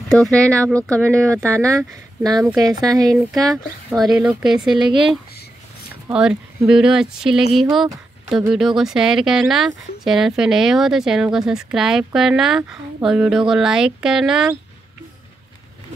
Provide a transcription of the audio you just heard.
तो फ्रेंड आप लोग कमेंट में बताना नाम कैसा है इनका और ये लोग कैसे लगे। और वीडियो अच्छी लगी हो तो वीडियो को शेयर करना, चैनल पे नए हो तो चैनल को सब्सक्राइब करना और वीडियो को लाइक करना।